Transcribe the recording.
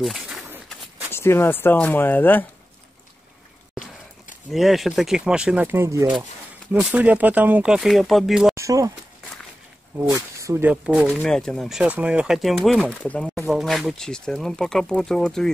14 мая, да? Я еще таких машинок не делал. Но судя по тому, как ее побило, вот, судя по вмятинам, сейчас мы ее хотим вымыть, потому что должна быть чистая. Ну, по капоту вот видно.